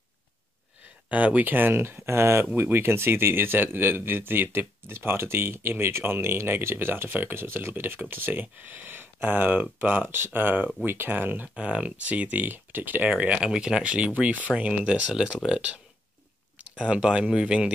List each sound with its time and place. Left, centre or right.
1.0 s speech: right
11.4 s speech: centre
13.8 s speech: right
16.8 s speech: centre